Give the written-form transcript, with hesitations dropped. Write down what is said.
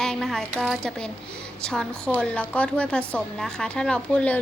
รกนะคะก็จะเป็นช้อนคนแล้วก็ถ้วยผสมนะคะ ถ้าเราพูดเ